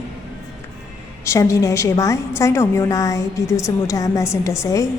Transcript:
ရှမ်းပြည်နယ်အရှေ့ပိုင်းကျိုင်းတုံမြို့၌ပြည်သူ့စစ်မှုထမ်းအမှတ်စဉ်10။